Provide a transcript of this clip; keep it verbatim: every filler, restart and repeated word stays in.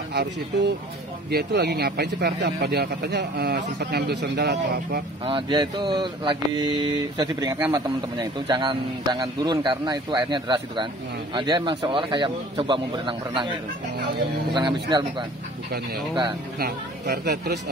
Arus itu dia itu lagi ngapain sih Pak R T? Apa dia katanya uh, sempat ngambil sendal atau apa? Uh, dia itu lagi sudah diperingatkan sama teman-temannya itu jangan jangan turun karena itu airnya deras itu kan. Hmm. Uh, dia emang seolah kayak coba mau berenang-berenang gitu. Hmm. Bukan ngambil sendal, bukan. Bukan ya. Bukan. Nah, Pak R T terus.